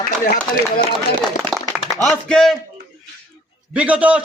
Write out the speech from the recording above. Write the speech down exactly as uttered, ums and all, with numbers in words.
আজকে বিগত।